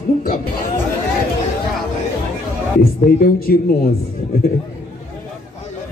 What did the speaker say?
Nunca mais. Esse daí deu um tiro no 11.